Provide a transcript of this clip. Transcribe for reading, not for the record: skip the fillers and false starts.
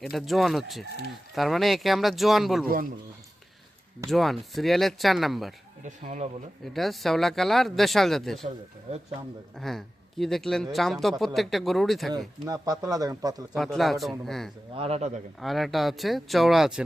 এটা জোয়ান হচ্ছে, তার মানে একে আমরা জোয়ান বলবো। জোয়ান বলবো। জোয়ান, সিরিয়ালের 4 নাম্বার। এটা শ্যাওলা বলে। এটা শ্যাওলা কালার, দেশাল জাতের। দেশাল জাতের। এই চাম দেখেন। হ্যাঁ, কি দেখলেন? চাম তো প্রত্যেকটা গরুরই থাকে। না, পাতলা দেখেন, পাতলা। পাতলা আছে, হ্যাঁ। আড়াটা দেখেন। আর একটা আছে, চওড়া আছে।